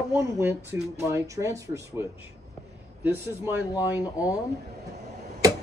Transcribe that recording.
One went to my transfer switch. This is my line on.